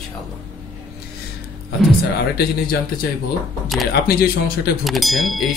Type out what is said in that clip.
ইনশাআল্লাহ। আচ্ছা স্যার, আরেকটা জিনিস জানতে চাইবো যে আপনি যে সমস্যাটা ভুগেছেন এই